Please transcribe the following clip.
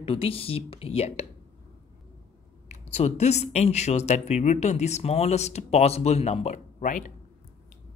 To the heap yet. So this ensures that we return the smallest possible number, right?